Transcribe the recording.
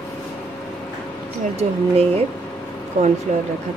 और जो हमने ये कॉर्नफ्लोर रखा।